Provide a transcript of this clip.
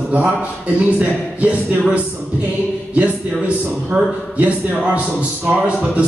of God. It means that yes, there is some pain. Yes, there is some hurt. Yes, there are some scars, but the